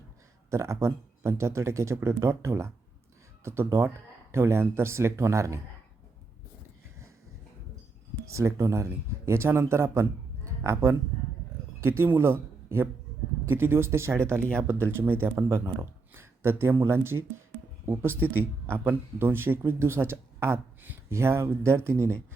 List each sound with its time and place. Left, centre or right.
0.5 s speech: right
8.3 s speech: right
16.1 s a sound: right
16.9 s speech: right